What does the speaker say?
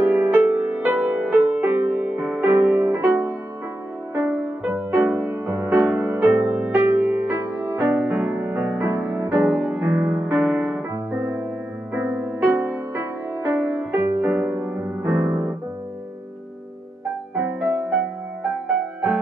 (no speech)